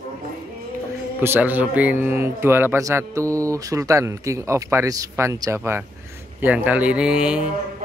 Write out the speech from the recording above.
Bus Alsopin 281 Sultan King of Paris Van Java yang kali ini.